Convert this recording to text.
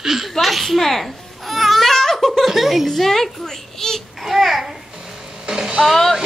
You butt Smurf. No! Exactly. Eat her. Oh.